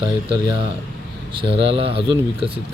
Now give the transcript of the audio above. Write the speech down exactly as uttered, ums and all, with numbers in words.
आहे, तर या शहराला अजून विकसित.